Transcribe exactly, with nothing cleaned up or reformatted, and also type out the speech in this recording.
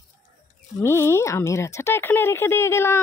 আমি আমের আচারটা এখানে রেখে দিয়ে গেলাম।